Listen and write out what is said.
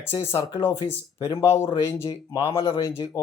Excise circle office, Perumbavoor range, Mamala range.